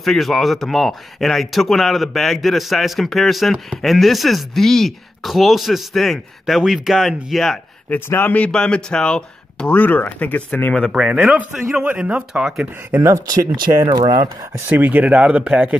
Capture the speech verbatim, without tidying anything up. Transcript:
Figures while I was at the mall, and I took one out of the bag, did a size comparison, and this is the closest thing that we've gotten yet. It's not made by Mattel. Brutor, I think it's the name of the brand. Enough, you know what? Enough talking, enough chit and chatting around. I say we get it out of the package.